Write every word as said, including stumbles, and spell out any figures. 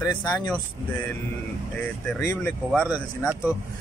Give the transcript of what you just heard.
Tres años del eh, terrible, cobarde asesinato.